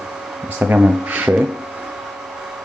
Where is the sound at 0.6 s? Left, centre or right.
Right.